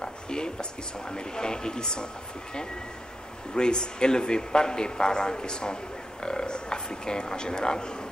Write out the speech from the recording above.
Papiers parce qu'ils sont américains et ils sont africains, raised, élevés par des parents qui sont africains en général.